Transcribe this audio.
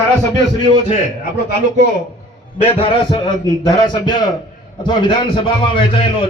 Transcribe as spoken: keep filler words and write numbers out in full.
ધારાસભ્યશ્રીઓ છે. આપણો તાલુકો બે ધારાસભ્ય અથવા વિધાનસભામાં વહેંચાયેલો.